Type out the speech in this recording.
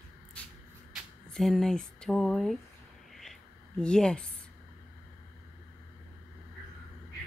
Is that a nice toy? Yes.